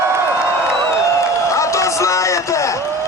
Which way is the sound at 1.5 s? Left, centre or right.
Left.